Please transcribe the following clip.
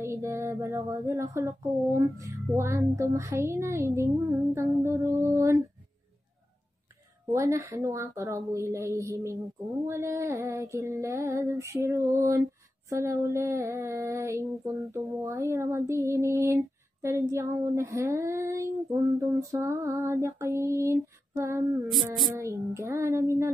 إذا بلغت الحلقوم وأنتم حينئذ تنظرون. ونحن أقرب إليه منكم ولكن لا تبصرون. فلولا إن كنتم غير مدينين ترجعونها إن كنتم صادقين. فأما إن كان من.